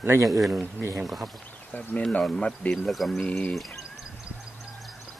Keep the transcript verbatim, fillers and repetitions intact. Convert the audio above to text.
และอย่างอื่นมีแหมก็ครับ ครับมีหนอนมัดดินแล้วก็มี